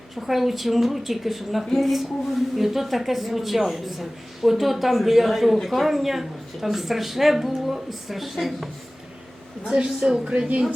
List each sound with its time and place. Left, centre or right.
0.2 s speech: centre
9.6 s speech: right